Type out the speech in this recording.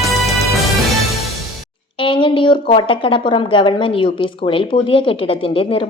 Engandiyur Kottakkadappuram government UP സ്കൂളിൽ പുതിയ കെട്ടിടത്തിന്റെ